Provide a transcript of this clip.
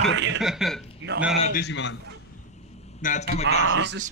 No, no, Digimon. Nah, Tamagotchi. This is